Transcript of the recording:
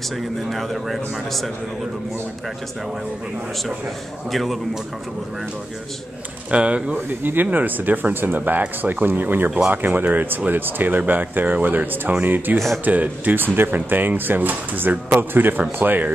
And then now that Randall might have settled in a little bit more, we practice that way a little bit more, so get a little bit more comfortable with Randall, I guess. You didn't notice the difference in the backs, like when you're blocking, whether it's Taylor back there or whether it's Tony. Do you have to do some different things? Because they're both two different players.